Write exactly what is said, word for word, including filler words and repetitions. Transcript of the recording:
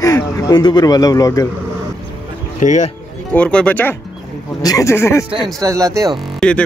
उधमपुर वाला व्लॉगर, ठीक है। और कोई बचा? इंस्टा चलाते हो? ये देखो।